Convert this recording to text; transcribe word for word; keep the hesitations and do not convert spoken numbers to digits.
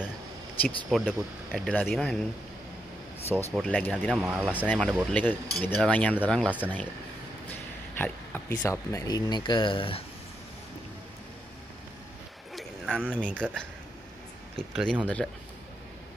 Chips පොඩ්ඩකුත් add වෙලා තියෙනවා. And sauce bottle එකක් ගෙනල්ලා තියෙනවා. මාර ලස්සනයි. මට බොටල් එක ගෙදර අරන් යන්න තරම් ලස්සනයි ඒක. හරි, අපි සබ්මැරීන් එක පෙන්නන්න. මේක ක්ලිප් කරලා තියෙන හොඳට.